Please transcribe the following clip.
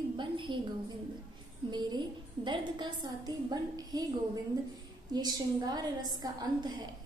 बन हे गोविंद, मेरे दर्द का साथी बन हे गोविंद। ये श्रृंगार रस का अंत है।